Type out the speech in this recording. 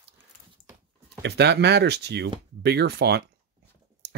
If that matters to you, bigger font.